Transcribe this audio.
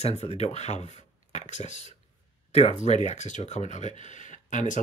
Sense that they don't have access, they don't have ready access to a comment of it. And it's a